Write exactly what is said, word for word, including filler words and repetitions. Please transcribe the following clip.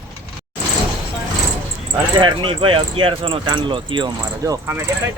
હજાર નહીં ભાઈ, અગિયારસો નો ચાંદલો થયો અમારો. જો સામે દેખાય.